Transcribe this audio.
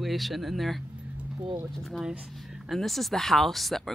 In their pool, which is nice. And this is the house that we're